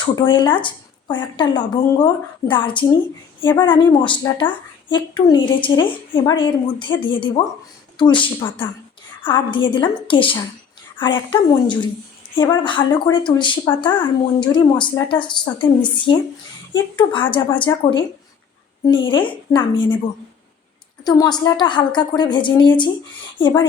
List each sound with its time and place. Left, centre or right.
0.0 s a woman's voice: left
21.0 s a woman's voice: centre